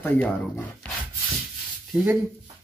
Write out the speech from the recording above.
तैयार हो गई। ठीक है जी।